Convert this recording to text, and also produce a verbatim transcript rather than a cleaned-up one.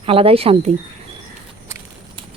আলাদাই শান্তি।